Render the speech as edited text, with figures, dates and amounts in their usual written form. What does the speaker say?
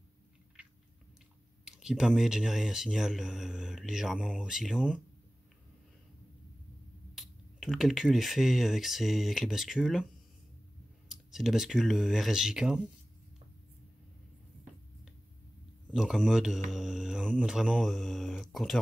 Qui permet de générer un signal légèrement oscillant. Tout le calcul est fait avec les bascules. C'est de la bascule RSJK. Donc en mode vraiment compteur.